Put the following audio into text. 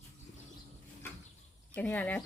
ก็นี่แหละ